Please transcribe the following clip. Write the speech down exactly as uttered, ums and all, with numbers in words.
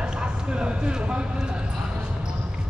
对对，这是我还真难。